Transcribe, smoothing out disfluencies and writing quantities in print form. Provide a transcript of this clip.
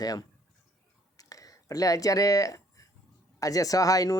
એમ. એટલે અત્યારે આજે સહાયનું.